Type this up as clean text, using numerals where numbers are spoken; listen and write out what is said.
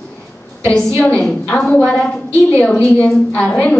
Presionen a Mubarak y le obliguen a renunciar.